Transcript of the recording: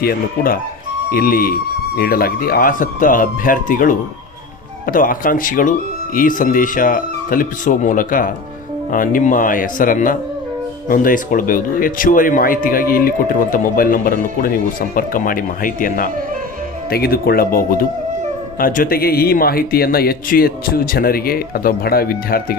ಮಾಹಿತಿಯನ್ನು ಕೂಡ ಇಲ್ಲಿ ನೀಡಲಾಗಿದೆ. ಆಸಕ್ತ ಅಭ್ಯರ್ಥಿಗಳು ಅಥವಾ ಆಕಾಂಕ್ಷಿಗಳು ಈ ಸಂದೇಶ ತಲುಪಿಸುವ ಮೂಲಕ ನಿಮ್ಮ ಹೆಸರನ್ನು ನೋಂದಾಯಿಸಿಕೊಳ್ಳಬಹುದು. ಹೆಚ್ಚುವರಿ ಮಾಹಿತಿಗಾಗಿ ಇಲ್ಲಿ ಕೊಟ್ಟಿರುವಂಥ ಮೊಬೈಲ್ ನಂಬರನ್ನು ಕೂಡ ನೀವು ಸಂಪರ್ಕ ಮಾಡಿ ಮಾಹಿತಿಯನ್ನು ತೆಗೆದುಕೊಳ್ಳಬಹುದು. ಜೊತೆಗೆ ಈ ಮಾಹಿತಿಯನ್ನು ಹೆಚ್ಚು ಹೆಚ್ಚು ಜನರಿಗೆ ಅಥವಾ ಬಡ ವಿದ್ಯಾರ್ಥಿಗಳಿಗೆ.